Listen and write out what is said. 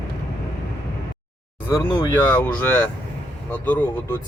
Звернув я вже на дорогу до.